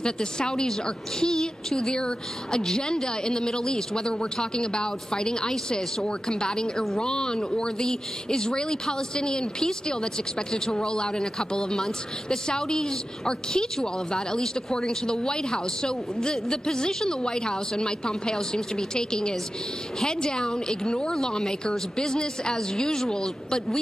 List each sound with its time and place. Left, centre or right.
0.0 s a woman's voice: centre